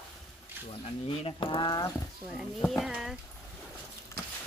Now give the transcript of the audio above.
ส่วนอันนี้นะครับ ส่วนอันนี้นะคะ